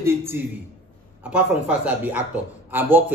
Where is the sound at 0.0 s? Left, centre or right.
Centre.